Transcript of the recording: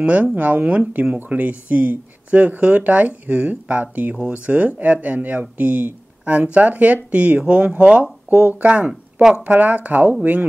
မိူင်းငဝ်ႈငုၼ်းတီႇမူဝ်ႇၶရေႇသီႇ ၸိူဝ်ႉၶိူဝ်းတႆး ႁိုဝ် ပႃႇတီႇႁူဝ်သိူဝ် SNLD ဢၼ်ၸတ်းႁဵတ်းတီႈႁူင်းႁေႃးၵူဝ်းၵၢင်ႉ ပွၵ်ႉၽြႃးၶဝ် ဝဵင်း